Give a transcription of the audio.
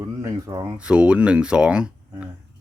012 012